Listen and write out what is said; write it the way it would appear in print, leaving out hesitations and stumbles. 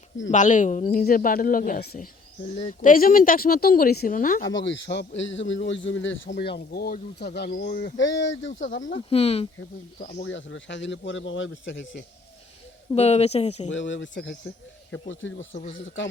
ভালোই, নিজের বাড়ির লগে আছে। তো এই জমিন তো একসময় তং করেছিল না? আমাকে সব এই জমিন ওই জমিনের সময় আমাকে ওই যে উঁচা ধান, ওই এই যে উঁচা ধান না, সে পর্যন্ত আমাকে আসলে স্বাধীনের পরে বাবাই বেচে খাইছে। বাবা বেঁচে গেছে। বয়ে বয়ে বেচে খাইছে। সে 25 বছর পর্যন্ত কাম।